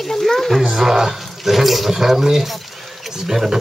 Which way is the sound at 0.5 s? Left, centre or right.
Centre.